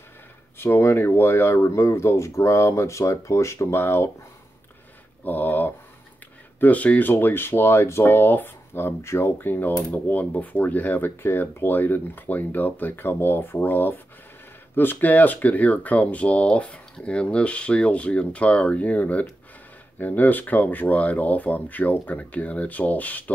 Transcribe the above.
So anyway, I removed those grommets. I pushed them out. This easily slides off. I'm joking on the one before you have it CAD plated and cleaned up. They come off rough. This gasket here comes off, and this seals the entire unit. And this comes right off. I'm joking again. It's all stuck.